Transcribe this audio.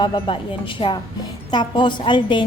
Bababa yan siya. Tapos, al dente.